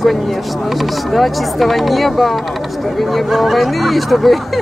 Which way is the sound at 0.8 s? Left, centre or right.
Centre.